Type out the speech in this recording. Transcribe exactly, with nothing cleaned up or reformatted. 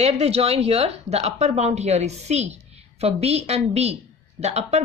Where they join here, the upper bound here is C. For B and B, the upper